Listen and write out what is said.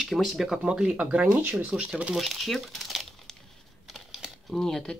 Мы себе как могли ограничивали. Слушайте, вот может чек? Нет, это